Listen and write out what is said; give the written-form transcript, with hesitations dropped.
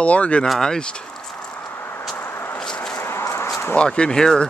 Organized. Walk in here.